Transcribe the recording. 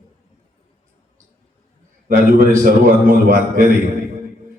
રાજુભાઈ શરૂઆતમાં જ વાત કરી.